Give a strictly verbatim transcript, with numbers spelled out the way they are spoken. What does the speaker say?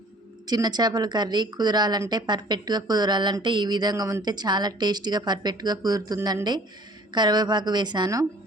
చిన్న చేపల కర్రీ కుదరాలంటే, పర్ఫెక్ట్గా కుదరాలంటే ఈ విధంగా ఉంటే చాలా టేస్టీగా పర్ఫెక్ట్గా కుదురుతుందండి. కరివేపాకు వేసాను.